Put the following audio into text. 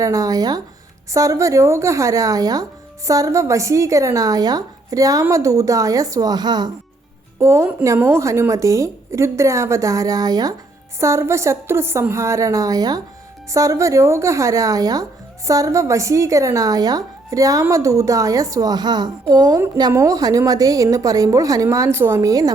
സർവരോഗഹരായ സർവവശീകരണായ രാമദൂതായ സ്വാഹ. ഓം നമോ ഹനുമതേ രുദ്രാവതാരായ സർവശത്രുസംഹാരണായ സർവരോഗഹരായ സർവവശീകരണായ രാമദൂതായ സ്വാഹ. ഓം നമോ ഹനുമതേ എന്ന് പറയുമ്പോൾ ഹനുമാൻ സ്വാമിയെ.